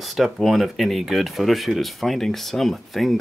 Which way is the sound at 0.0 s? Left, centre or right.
Centre.